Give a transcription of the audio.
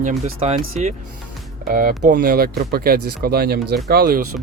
Дистанції, повний електропакет зі складанням дзеркал і особливо.